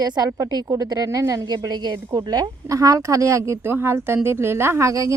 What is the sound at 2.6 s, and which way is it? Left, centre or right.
A woman's voice, right.